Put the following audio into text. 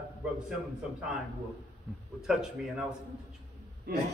Brother Simmons sometime will touch me, and I was say, "Don't touch me."